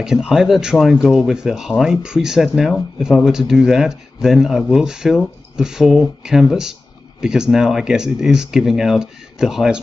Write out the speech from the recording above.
I can either try and go with the high preset now. If I were to do that, then I will fill the full canvas, because now I guess it is giving out the highest.